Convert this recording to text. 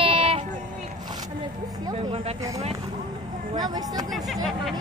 I'm like, who's Going back the other way? No, we're still going straight, Mommy.